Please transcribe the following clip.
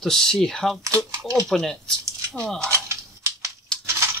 To see how to open it.